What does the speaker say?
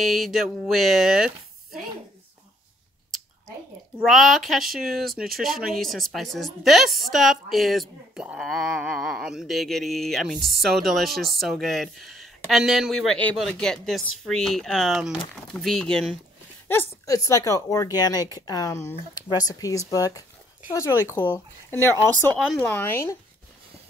With raw cashews, nutritional yeast, and spices. This stuff is bomb diggity. I mean, so delicious, so good. And then we were able to get this free vegan. It's like an organic recipes book. It was really cool. And they're also online.